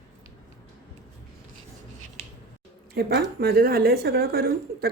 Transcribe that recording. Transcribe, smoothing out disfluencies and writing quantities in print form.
हे पहा, माझं झालं आहे सगळं करून. तर.